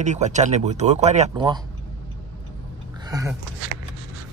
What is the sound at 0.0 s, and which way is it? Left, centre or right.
Speech, right.